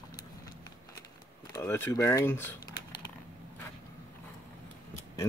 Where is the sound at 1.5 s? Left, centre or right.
Centre.